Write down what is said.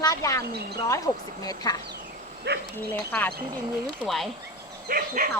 ลาดยาง 160 เมตรค่ะ นี่เลยค่ะ ที่ดินวิวสวย ภูเขา